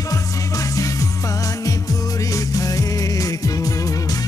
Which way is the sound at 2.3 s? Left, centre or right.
Left.